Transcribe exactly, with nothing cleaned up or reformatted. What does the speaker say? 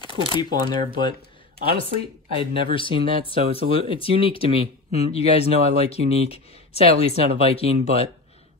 Cool people on there, but honestly, I had never seen that, so it's a little, it's unique to me. You guys know I like unique. Sadly, it's not a Viking, but